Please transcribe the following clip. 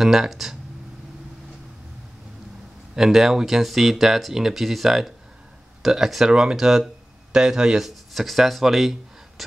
Connect. And then we can see that in the PC side, the accelerometer data is successfully